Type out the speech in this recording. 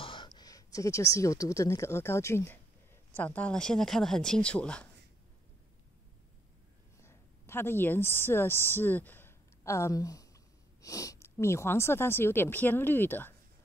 这个就是有毒的那个鹅膏菌，长大了，现在看得很清楚了。它的颜色是米黄色，但是有点偏绿的。